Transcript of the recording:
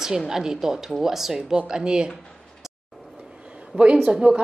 Chhin a nih tawh thu a sawi bawk a ni. Vawiin chawhnu khan.